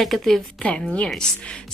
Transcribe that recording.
Consecutive 10 years.